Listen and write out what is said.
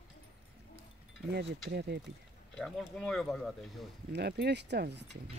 Merge prea repede. Prea mult cu noi o băgat aici, uite. Da, pe eu și ți-am zis ție.